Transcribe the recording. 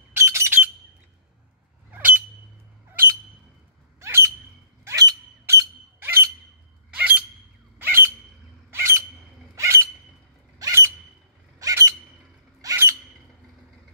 (no speech)